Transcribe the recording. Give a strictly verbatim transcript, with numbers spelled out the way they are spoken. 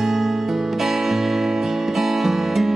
(no speech)